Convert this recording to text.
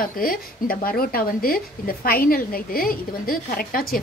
இந்த பரோட்டா வந்து இந்த ஃபைனலுங்க. இது வந்து கரெக்டாக.